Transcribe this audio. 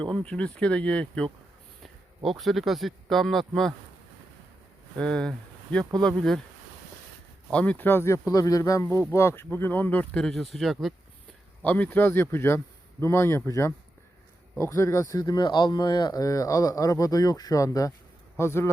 Onun için riske de gerek yok. Oksalik asit damlatma yapılabilir. Amitraz yapılabilir. Ben bugün 14 derece sıcaklık. Amitraz yapacağım. Duman yapacağım. Oksalik asidimi almaya arabada yok şu anda. Hazırla.